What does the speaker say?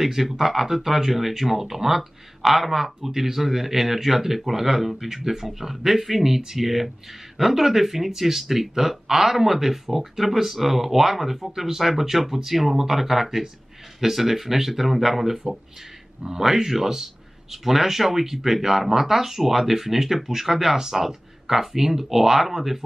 Executa atât trage în regim automat, arma utilizând energia de reculat gaz în principiu de funcționare. Definiție. Într-o definiție strictă, o armă de foc trebuie să aibă cel puțin următoare caracteristici. Deci se definește termenul de armă de foc. Mai jos, spune așa Wikipedia: armata SUA definește pușca de asalt ca fiind o armă de foc.